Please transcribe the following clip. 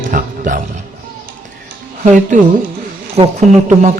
থাকতাম। হয়তো কখনো তোমাকে।